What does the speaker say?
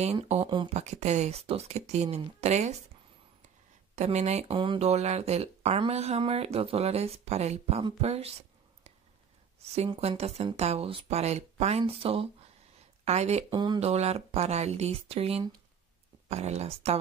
O un paquete de estos que tienen 3. También hay $1 del Arm & Hammer, $2 para el Pampers, 50 centavos para el Pine Sol. Hay de $1 para el Listerine, para las tablas.